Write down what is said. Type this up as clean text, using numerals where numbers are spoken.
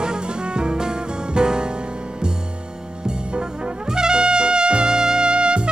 (no speech)